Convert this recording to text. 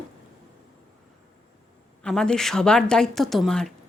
আমাদের সবার দায়িত্ব তোমার।